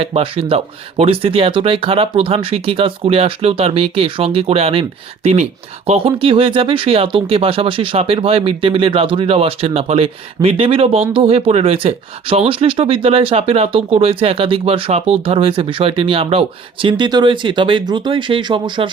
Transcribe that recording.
এক বাসিন্দাও। পরিস্থিতি এতটাই খারাপ, প্রধান শিক্ষিকা স্কুলে আসলেও তার মেয়েকে সঙ্গে করে আনেন তিনি। কখন কি হয়ে যাবে সেই আতঙ্কে, পাশাপাশি সাপের ভয়ে মিড ডে মিলের রাঁধুনিরাও আসছেন না, ফলে মিড ডে মিলও বন্ধ হয়ে পড়ে রয়েছে। সংশ্লিষ্ট বিদ্যালয়ে সাপের আতঙ্ক রয়েছে, একাধিকবার সাপও উদ্ধার হয়েছে। বিষয়টি নিয়ে আমরাও চিন্তিত রয়েছি, তবে দ্রুতই সেই সমস্যার